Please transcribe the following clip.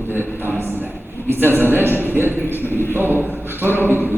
Буде там зле. І це залежить виключно від того, що робить.